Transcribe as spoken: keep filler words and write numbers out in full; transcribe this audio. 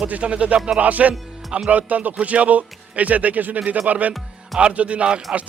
প্রতিষ্ঠানে যদি আপনারা আসেন, আমরা অত্যন্ত খুশি হব, এসে দেখে শুনে নিতে পারবেন। আর যদি না আসতে